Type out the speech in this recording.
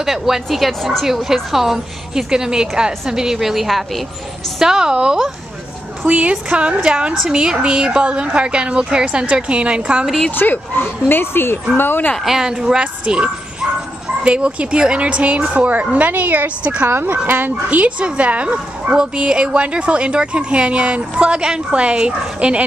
That once he gets into his home, he's going to make somebody really happy. So please come down to meet the Baldwin Park Animal Care Center Canine Comedy Troupe, Missy, Mona, and Rusty. They will keep you entertained for many years to come, and each of them will be a wonderful indoor companion, plug and play in any